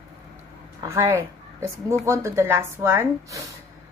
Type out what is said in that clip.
Okay, let's move on to the last one.